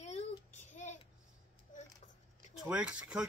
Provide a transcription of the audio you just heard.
Twix cookie.